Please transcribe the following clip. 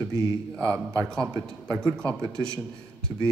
To be, by good competition, to be